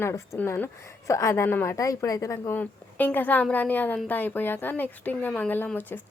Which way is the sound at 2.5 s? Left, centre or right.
Left.